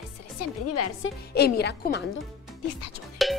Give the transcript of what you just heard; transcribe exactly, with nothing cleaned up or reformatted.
Essere sempre diverse e, mi raccomando, di stagione.